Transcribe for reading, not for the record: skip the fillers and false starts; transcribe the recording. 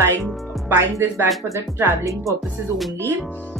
Buying this bag for the traveling purposes only.